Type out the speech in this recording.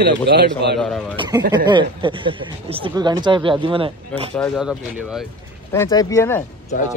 कुछ नहीं समझ आ रहा भाई। इसने कोई गाड़ी चाय पिया दी मैंने। चाय ज्यादा पी ली भाई। तैं चाय पिए ना? चाय।